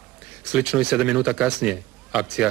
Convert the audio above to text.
Slično i 7 minuta kasnije, akcija.